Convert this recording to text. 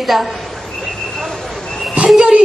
판결이.